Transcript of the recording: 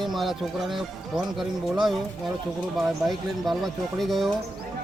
મારા છોકરાને ફોન કરીને બોલાવ્યો. મારો છોકરો બાઇક લઈને બાલવા ચોકડી ગયો.